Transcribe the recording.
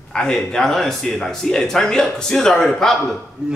I had got her and shit, like she had turned me up because she was already popular.